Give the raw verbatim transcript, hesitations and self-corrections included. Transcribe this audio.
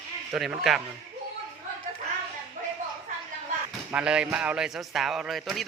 ตัวนี้มันกล้ามมัน มาเลยมาเอาเลยสาวๆเอาเลยตัวนี้.